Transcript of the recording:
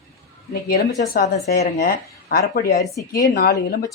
இன்றைக்கி எலுமிச்சை சாதம் செய்கிறேங்க. அரைப்படி அரிசிக்கு 4 எலுமிச்சை.